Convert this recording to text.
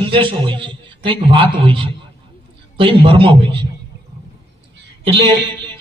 સંદેશો હોય છે, કંઈક વાત હોય છે, કંઈ મર્મ હોય છે. એટલે.